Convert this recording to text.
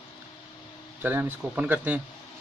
चलें हम इसको ओपन करते हैं।